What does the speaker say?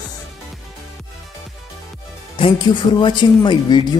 Thank you for watching my video.